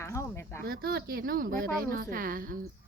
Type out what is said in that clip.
เฮาแม่จ้ะ เบอร์โทรเจนุ่งเบอร์ใดเนาะค่ะอัน